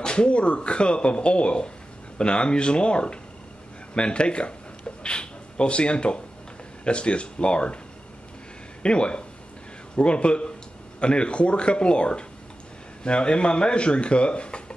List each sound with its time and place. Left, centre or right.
0.0 s speech: left
5.0 s a sound: left
6.8 s speech: left
8.8 s speech: left